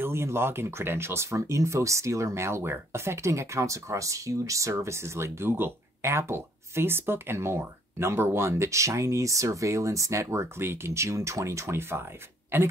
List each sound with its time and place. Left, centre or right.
0.0 s speech: right